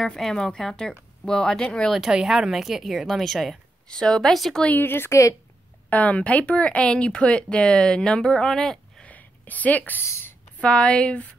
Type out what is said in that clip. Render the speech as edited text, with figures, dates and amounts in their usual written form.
Nerf ammo counter. Well, I didn't really tell you how to make it. Here, let me show you. So basically, you just get paper and you put the number on it. 6, 5,